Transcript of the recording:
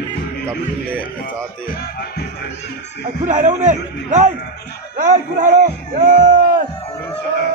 Kamlun le achate. Khut hai lo ne. Lai. Lai, khut hai lo. Yes.